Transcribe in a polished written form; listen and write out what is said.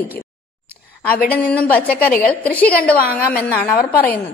അവിടെ നിന്നും പച്ചക്കറികൾ കൃഷി കണ്ടു വാങ്ങാമെന്നാണ് അവർ പറയുന്നത്.